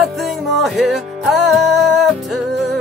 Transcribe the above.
Nothing more here after.